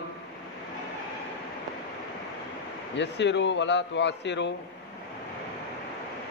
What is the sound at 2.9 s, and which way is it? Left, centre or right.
A man's voice, left.